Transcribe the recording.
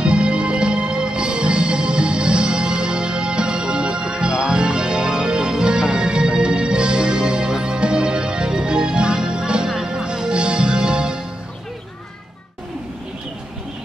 Puab muaj tus kab no, puab lub txaj xeev.